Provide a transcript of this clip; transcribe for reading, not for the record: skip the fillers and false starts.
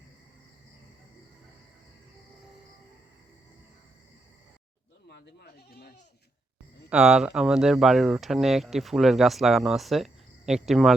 আর আমাদের বাড়ির উঠানে একটি ফুলের গাছ লাগানো আছে, একটি।